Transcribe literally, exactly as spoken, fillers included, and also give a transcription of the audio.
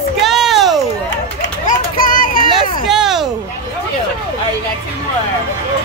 Let's go! Go, Kaya! Let's go! Two. All right, you got two more.